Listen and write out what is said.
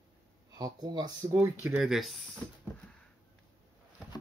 箱がすごい綺麗です。